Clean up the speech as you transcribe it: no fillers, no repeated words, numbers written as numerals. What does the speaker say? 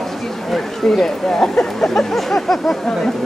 Beat it, yeah.